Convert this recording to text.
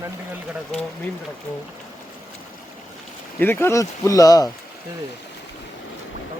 நண்டுகள் கிடக்கும், மீன் கிடக்கும். இது கடல் புல்லா? இது.